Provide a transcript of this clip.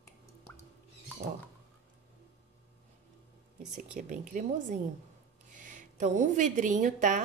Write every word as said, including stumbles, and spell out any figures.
Ó. Esse aqui é bem cremosinho. Então, um vidrinho, tá?